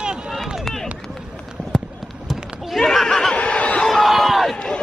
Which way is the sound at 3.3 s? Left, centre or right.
Left.